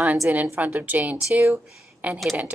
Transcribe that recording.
Signs in front of Jane 2 and hit enter.